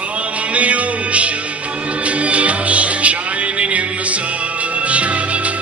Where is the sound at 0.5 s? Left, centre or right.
Right.